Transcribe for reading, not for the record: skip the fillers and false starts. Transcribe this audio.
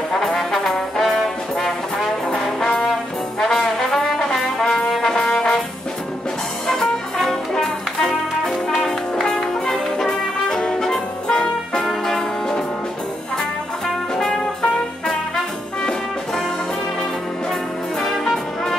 (no speech)